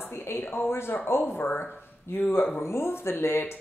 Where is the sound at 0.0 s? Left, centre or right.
Left.